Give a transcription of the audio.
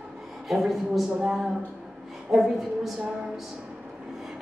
Everything was allowed. Everything was ours.